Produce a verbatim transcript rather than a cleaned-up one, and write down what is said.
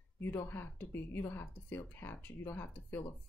You don't have to be, you don't have to feel captured. You don't have to feel afraid.